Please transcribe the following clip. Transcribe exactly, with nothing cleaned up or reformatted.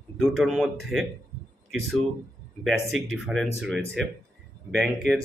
দুটোর মধ্যে কিছু বেসিক ডিফারেন্স রয়েছে। ব্যাংকের।